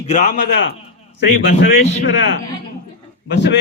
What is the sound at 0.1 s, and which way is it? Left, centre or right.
Speech, left.